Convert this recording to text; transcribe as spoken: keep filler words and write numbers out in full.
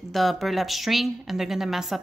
the burlap string and they're gonna mess up.